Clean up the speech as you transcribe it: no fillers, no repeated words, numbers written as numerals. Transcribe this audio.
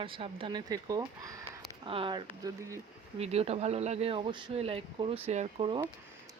আর সাবধানে থেকো। আর যদি ভিডিওটা ভালো লাগে অবশ্যই লাইক করো, শেয়ার করো।